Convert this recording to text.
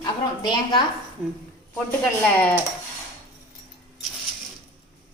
அப்புறம் தேங்காய், பொட்டுக்கடலை.